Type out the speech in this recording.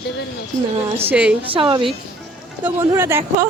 না, সেই স্বাভাবিক। তো বন্ধুরা দেখো।